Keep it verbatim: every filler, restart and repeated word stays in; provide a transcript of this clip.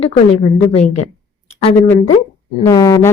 வேண்டுகோளை வந்து வைங்க. அது வந்து.